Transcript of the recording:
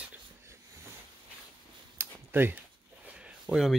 Та й ой,